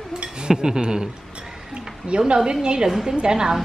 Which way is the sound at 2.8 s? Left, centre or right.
Centre.